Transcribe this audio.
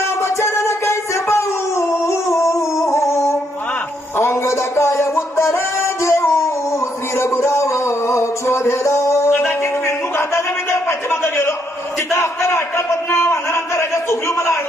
रामचरण कैसे पाहू, अंगदा काय उत्तर देऊ, श्री रघुराव क्षोभेला. कदाचित विन्मुख हाताने मी जर पाठीमागं गेलो, तिथं असताना अष्टापत्ना वानरांचा राजा सुग्रीव मला.